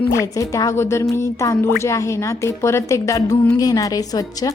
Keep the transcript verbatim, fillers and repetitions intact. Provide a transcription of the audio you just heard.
घ्यायचं आहे. त्या अगोदर मी तांदूळ जे आहे ना ते परत एकदा धुवून घेणार आहे स्वच्छ.